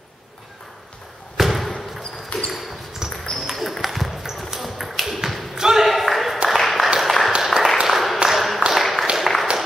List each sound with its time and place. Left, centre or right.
1.3 s thump: centre
2.3 s basketball bounce: left
3.0 s basketball bounce: centre
3.3 s basketball bounce: centre
3.8 s a sound: centre
5.9 s a sound: centre